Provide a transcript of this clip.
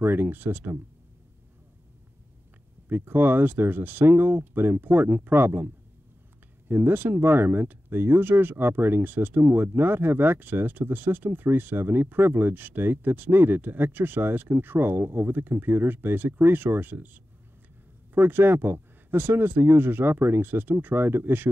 Operating system. Because there's a single but important problem. In this environment, the user's operating system would not have access to the System 370 privilege state that's needed to exercise control over the computer's basic resources. For example, as soon as the user's operating system tried to issue